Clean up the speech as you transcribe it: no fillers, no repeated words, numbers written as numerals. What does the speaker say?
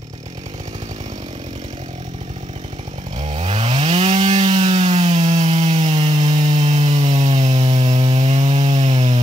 (no speech)